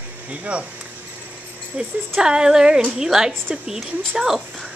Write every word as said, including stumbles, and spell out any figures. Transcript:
Here you go. This is Tyler, and he likes to feed himself.